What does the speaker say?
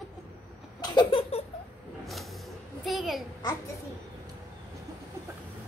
ঠিক আছে, আচ্ছা ঠিক।